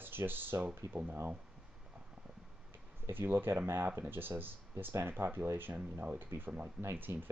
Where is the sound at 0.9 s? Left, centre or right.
Right.